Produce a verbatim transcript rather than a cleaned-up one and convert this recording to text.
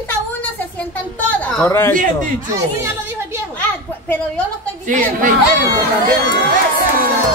Una, se sientan todas. Correcto. Bien dicho. Ah, eso ya lo dijo el viejo. Ah, pues, pero yo lo estoy diciendo. Sí, reitero también.